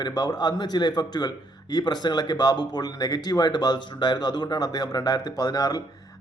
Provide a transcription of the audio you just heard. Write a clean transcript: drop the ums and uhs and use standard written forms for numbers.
പെരുമ്പാവൂർ. അന്ന് ചില എഫക്റ്റുകൾ, ഈ പ്രശ്നങ്ങളൊക്കെ ബാബു പോളിനെ നെഗറ്റീവായിട്ട് ബാധിച്ചിട്ടുണ്ടായിരുന്നു. അതുകൊണ്ടാണ് അദ്ദേഹം 2016-ൽ